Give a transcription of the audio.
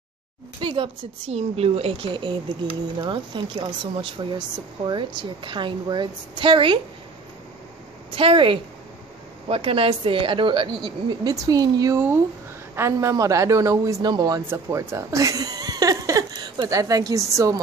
Big up to Team Blue, aka The Gleaner. Thank you all so much for your support, your kind words. Terry! Terry! What can I say? I don't, between you and my mother, I don't know who is number one supporter. But I thank you so much.